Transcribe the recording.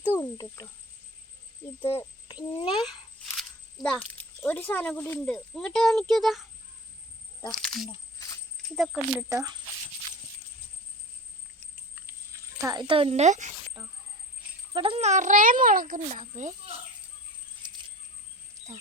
ഇതുണ്ട് കേട്ടോ. ഇത് പിന്നെ ഇതാ ഒരു സാധനം കൂടി ഉണ്ട്. ഇങ്ങോട്ട് കാണിക്കൂതാ. ഇതൊക്കെ ഉണ്ട് കേട്ടോ. ഇതുണ്ട്. ഇവിടെ നിറയെ മുളകുണ്ടാവേ.